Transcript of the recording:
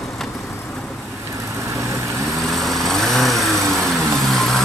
(no speech)